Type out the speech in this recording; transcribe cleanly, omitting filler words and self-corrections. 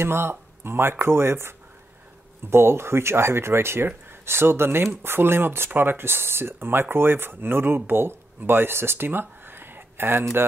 Microwave bowl, which I have it right here. So the full name of this product is Microwave Noodle Bowl by Sistema, and